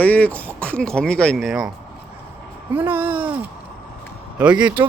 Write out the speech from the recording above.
여기 큰 거미가 있네요. 어머나. 여기 좀.